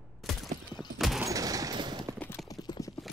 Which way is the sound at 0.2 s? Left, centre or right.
Centre.